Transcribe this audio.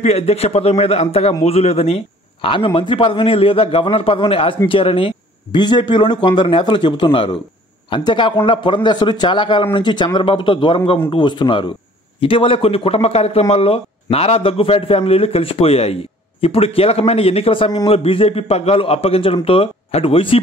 అధ్యక్ష పదవి మీద అంతగా మోజు లేదని, ఆమె మంత్రి పదవిని లేదా గవర్నర్ పదవిని ఆశించారని బీజేపీలోని కొందరు నేతలు చెబుతున్నారు. అంతేకాకుండా పురంధేశ్వరి చాలా కాలం నుంచి చంద్రబాబుతో దూరంగా ఉంటూ వస్తున్నారు. ఇటీవలే కొన్ని కుటుంబ కార్యక్రమాల్లో నారా దగ్గుబాటి ఫ్యామిలీలు కలిసిపోయాయి. ఇప్పుడు కీలకమైన ఎన్నికల సమయంలో బీజేపీ పగ్గాలు అప్పగించడంతో అటు వైసీపీ.